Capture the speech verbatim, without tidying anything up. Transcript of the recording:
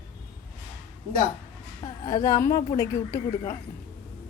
இந்தா. அது அம்மா பூனைக்கு விட்டு கொடுக்கும்.